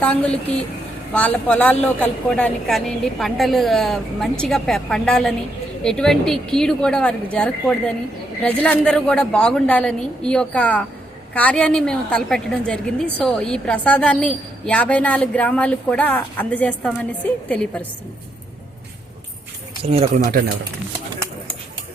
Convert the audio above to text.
రైతాంగులకి వాళ్ళ పొలాల్లో కలుపుకోవడానికి కానివ్వండి, పంటలు మంచిగా పండాలని, ఎటువంటి కీడు కూడా వారికి జరగకూడదని, ప్రజలందరూ కూడా బాగుండాలని ఈ యొక్క కార్యాన్ని మేము తలపెట్టడం జరిగింది. సో ఈ ప్రసాదాన్ని 54 గ్రామాలకు కూడా అందజేస్తామనేసి తెలియపరుస్తుంది. సార్, మీరు ఒకరు మాట్లాడిన ఎవరు?